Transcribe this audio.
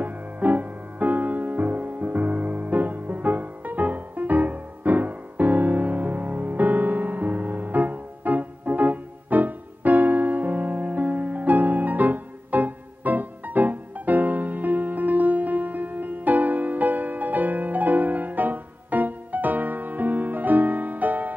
(no speech)